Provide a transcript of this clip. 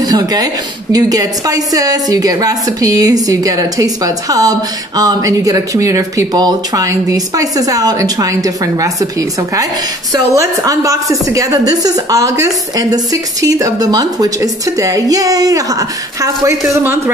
Okay, you get spices, you get recipes, you get a Tastebuds hub, and you get a community of people trying these spices out and trying different recipes. Okay, so let's unbox this together. This is August and the 16th of the month, which is today. Yay, halfway through the month.